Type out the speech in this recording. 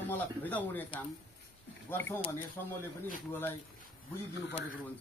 मलाई फाइदा हुने काम गर्छौँ भने समूहले पनि यो कुरोलाई बुझिदिनु पर्ने कुरो हुन्छ।